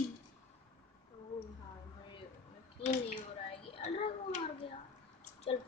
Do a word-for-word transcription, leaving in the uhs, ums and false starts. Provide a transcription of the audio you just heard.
ओ भाई, मुझे यकीन नहीं हो रहा है कि ड्रैगो मार गया। चल।